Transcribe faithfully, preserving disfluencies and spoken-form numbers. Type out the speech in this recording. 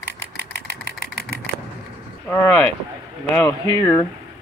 All right, now here.